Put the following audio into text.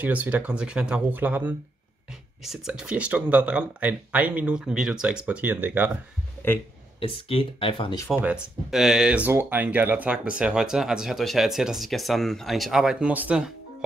Videos wieder konsequenter hochladen. Ich sitze seit 4 Stunden da dran, ein 1-Minuten-Video zu exportieren, Digga. Ey, es geht einfach nicht vorwärts. So ein geiler Tag bisher heute. Also ich hatte euch ja erzählt, dass ich gestern eigentlich arbeiten musste.